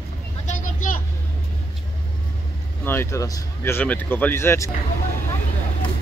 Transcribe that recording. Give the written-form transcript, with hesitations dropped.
No i teraz bierzemy tylko walizeczki.